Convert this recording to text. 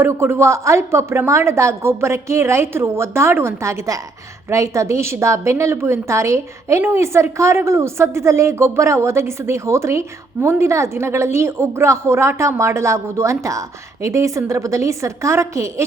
ಕೊಡುವ ಅಲ್ಪ ಪ್ರಮಾಣದ ಗೊಬ್ಬರಕ್ಕೆ ರೈತರು ಒದ್ದಾಡುವಂತಾಗಿದೆ. ರೈತ ದೇಶದ ಬೆನ್ನೆಲುಬು ಎಂತಾರೆ. ಇನ್ನು ಈ ಸರ್ಕಾರಗಳು ಸದ್ಯದಲ್ಲೇ ಗೊಬ್ಬರ ಒದಗಿಸದೆ ಹೋದರೆ ಮುಂದಿನ ದಿನಗಳಲ್ಲಿ ಉಗ್ರ ಹೋರಾಟ ಮಾಡಲಾಗುವುದು ಅಂತ ಇದೇ ಸಂದರ್ಭದಲ್ಲಿ ಸರ್ಕಾರಕ್ಕೆ.